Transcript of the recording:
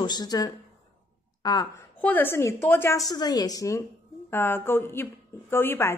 90针啊，或者是你多加4针也行，钩100。